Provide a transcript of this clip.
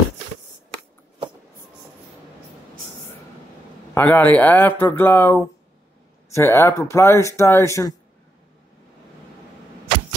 I got the Afterglow, the After PlayStation.